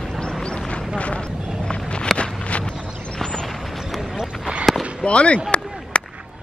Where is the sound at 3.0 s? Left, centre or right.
Left.